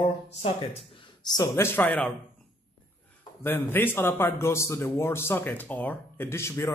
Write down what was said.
Socket. So let's try it out. Then this other part goes to the wall socket or a distributor.